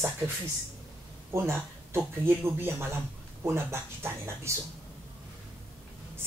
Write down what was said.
Sacrifice mpona tocréer lobi ya malamu mpona bakitani na biso.